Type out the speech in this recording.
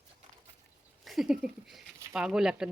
পাগল একটা।